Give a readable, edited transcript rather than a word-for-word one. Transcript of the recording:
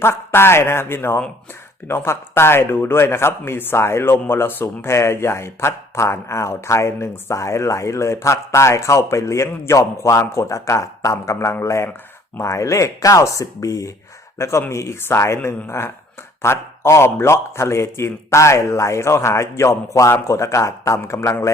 ภาคใต้นะพี่น้องภาคใต้ดูด้วยนะครับ มีสายลมมรสุมแพใหญ่พัดผ่านอ่าวไทยหนึ่งสายไหลเลยภาคใต้เข้าไปเลี้ยงหย่อมความกดอากาศต่ำกำลังแรงหมายเลข 90B แล้วก็มีอีกสายหนึ่ง พัดอ้อมเลาะทะเลจีนใต้ไหลเข้าหาหย่อมความกดอากาศต่ำกำลังแรง